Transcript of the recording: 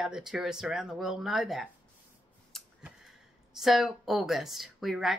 Other tourists around the world know that. So August, we